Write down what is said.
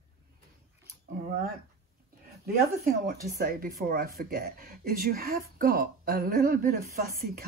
All right. The other thing I want to say before I forget is you have got a little bit of fussy